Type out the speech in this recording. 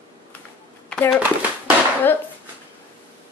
There. Oops.